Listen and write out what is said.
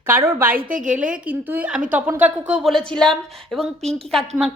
কারোর বাড়িতে গেলে কিন্তু আমি তপন কাকুকেও বলেছিলাম এবং পিঙ্কি কাকিমা।